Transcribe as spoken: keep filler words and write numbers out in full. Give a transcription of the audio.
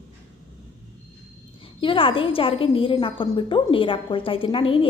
ಇವಾಗ ಅದೇ ಜಾರಿಗೆ ನೀರನ್ನು ಹಾಕ್ಕೊಂಡ್ಬಿಟ್ಟು ನೀರು ಹಾಕ್ಕೊಳ್ತಾ ಇದ್ದೀನಿ. ನಾನೇನು.